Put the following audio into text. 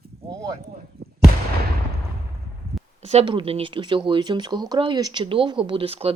Забрудненість усього Ізюмського краю ще довго буде складати.